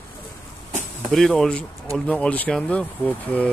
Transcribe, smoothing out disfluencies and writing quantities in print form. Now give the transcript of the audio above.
Bir yil oldin olishgandi. Xo'p.